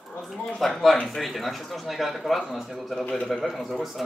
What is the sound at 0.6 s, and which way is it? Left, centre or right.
A man's voice, centre.